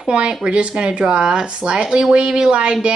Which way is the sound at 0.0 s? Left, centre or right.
Centre.